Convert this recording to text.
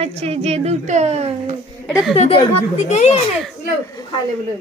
আছে যে দুটো, এটা তোদের ঘর থেকেই এনেছি।